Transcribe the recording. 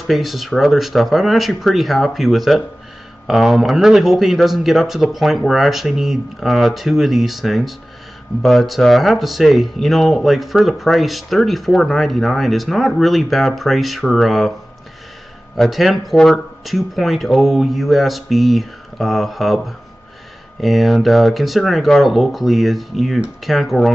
Spaces for other stuff. I'm actually pretty happy with it. I'm really hoping it doesn't get up to the point where I actually need two of these things. But I have to say, you know, like for the price, $34.99 is not really bad price for a 10-port 2.0 USB hub. And considering I got it locally, you can't go wrong.